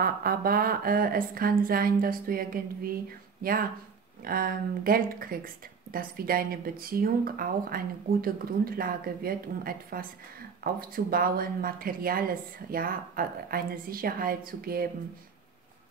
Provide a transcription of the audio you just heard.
Aber es kann sein, dass du irgendwie, ja, Geld kriegst, dass für deine Beziehung auch eine gute Grundlage wird, um etwas aufzubauen, Materielles, ja, eine Sicherheit zu geben.